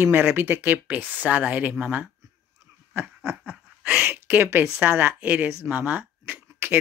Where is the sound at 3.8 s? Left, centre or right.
Right.